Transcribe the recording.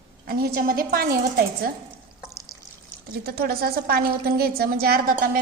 आणि ह्याच्यामध्ये पाणी ओतायचं. तर इथं थोडंसं असं पाणी ओतून घ्यायचं, म्हणजे अर्धा तांब्या.